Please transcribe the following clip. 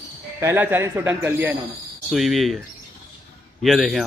पहला चैलेंज तो डन कर लिया इन्होंने। तो ये भी है, ये देखें।